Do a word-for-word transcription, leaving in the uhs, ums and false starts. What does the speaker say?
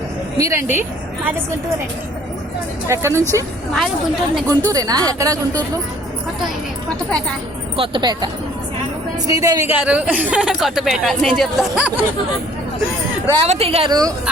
మీరండి? మాది గుంటూరు అండి. ఎక్కడి నుంచి? మాది గుంటూరు. గుంటూరేనా? ఎక్కడ గుంటూరులో? కొత్త కొత్తపేట. కొత్తపేట. శ్రీదేవి గారు కొత్తపేట, నేను చెప్తా. రేవతి గారు.